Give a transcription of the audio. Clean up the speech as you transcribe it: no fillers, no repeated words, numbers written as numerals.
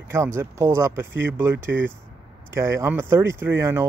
It comes, it pulls up a few Bluetooth. Okay, I'm a 33 I know.